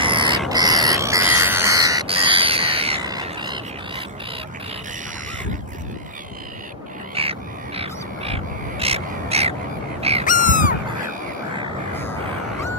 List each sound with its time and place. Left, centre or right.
0.0 s owl: centre
0.5 s bird: centre
7.2 s crow: centre
10.2 s crow: left